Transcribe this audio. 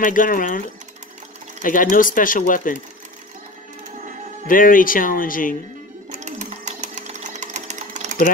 My gun around. I got no special weapon. Very challenging. But